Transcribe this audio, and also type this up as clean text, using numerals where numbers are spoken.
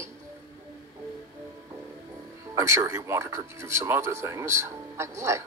I'm sure he wanted her to do some other things. Like what?